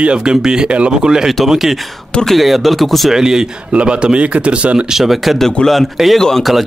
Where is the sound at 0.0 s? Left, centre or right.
Right.